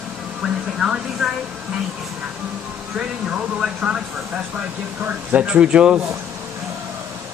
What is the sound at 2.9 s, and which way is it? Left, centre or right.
Speech, centre.